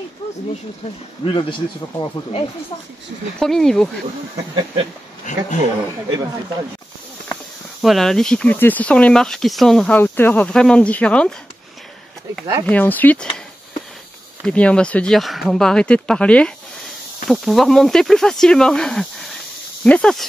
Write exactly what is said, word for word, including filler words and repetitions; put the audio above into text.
Lui, il a décidé de se faire prendre en photo. Le premier niveau. Voilà, la difficulté, ce sont les marches qui sont à hauteur vraiment différente. Exact. Et ensuite, eh bien, on va se dire, on va arrêter de parler pour pouvoir monter plus facilement. Mais ça se